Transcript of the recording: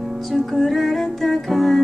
作られた。